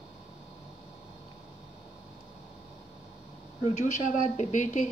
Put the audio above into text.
رجوع شود به بیت.